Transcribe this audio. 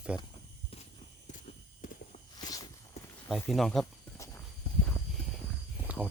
แฟด ไปพี่น้องครับ เอา